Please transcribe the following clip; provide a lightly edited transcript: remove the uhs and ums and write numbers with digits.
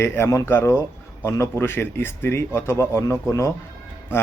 এমন কারো অন্য পুরুষের স্ত্রী অথবা অন্য কোনো।